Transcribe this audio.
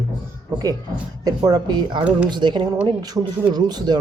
ওকে, এরপর আপনি আরও রুলস দেখেন, এখানে অনেক সুন্দর সুন্দর রুলস দেওয়া।